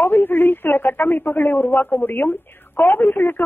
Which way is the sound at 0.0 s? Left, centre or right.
Left.